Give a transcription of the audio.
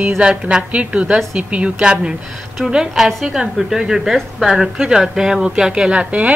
These are connected to the CPU cabinet. Student, ऐसे computer जो desk पर रखे जाते हैं वो क्या कहलाते हैं?